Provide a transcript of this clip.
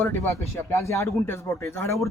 Quality बघा कशी आपली. आज हे 8 गुंठ्याचा प्लॉट आहे. झाडावर.